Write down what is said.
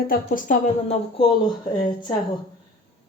Я так поставила навколо цього.